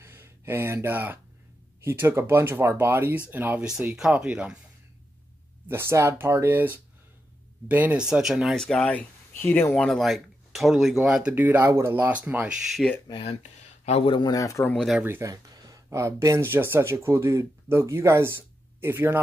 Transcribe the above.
And he took a bunch of our bodies and obviously copied them. The sad part is, Ben is such a nice guy. He didn't want to like totally go at the dude. I would have lost my shit, man. I would have went after him with everything. Ben's just such a cool dude. Look, you guys, if you're not